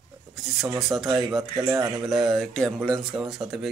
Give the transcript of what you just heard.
कुछ समस्या था, ये बात के लिए आने वाला एक एम्बुलेंस का साथ।